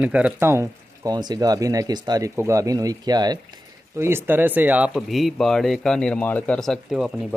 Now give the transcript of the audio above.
करता हूँ कौन सी गाभिन है, किस तारीख को गाभिन हुई, क्या है। तो इस तरह से आप भी बाड़े का निर्माण कर सकते हो अपनी।